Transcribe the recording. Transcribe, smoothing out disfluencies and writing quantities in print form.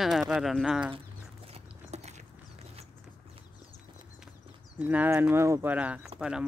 Agarraron nada. Nada nuevo para.